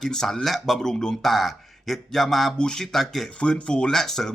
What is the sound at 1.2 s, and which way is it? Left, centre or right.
Speech, centre.